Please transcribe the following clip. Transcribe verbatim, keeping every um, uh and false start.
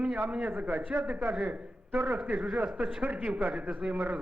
А мені така, що ти, каже, торохтиш, уже сто чортів, каже, ти своїми.